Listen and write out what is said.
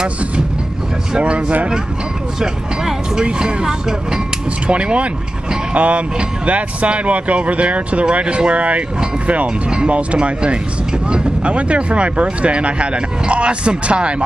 More of that. 7. 3 times 7. It's 21. That sidewalk over there to the right is where I filmed most of my things. I went there for my birthday and I had an awesome time.